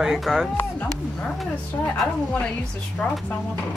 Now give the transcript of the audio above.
You guys. I'm nervous, right? I don't want to use the straw because I don't want the